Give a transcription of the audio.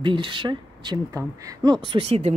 Більше, ніж там. Ну, сусіди.